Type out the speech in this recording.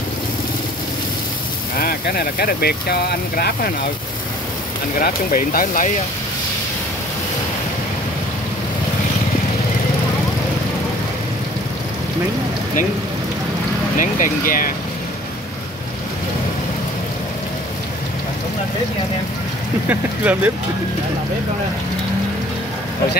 À, cái này là cái đặc biệt cho anh Grab Hà Nội. Anh Grab chuẩn bị tới lấy. Nắng đen da. Mình cũng lên bếp nha anh em. Lên bếp. Lên bếp đó. Hồi sáng.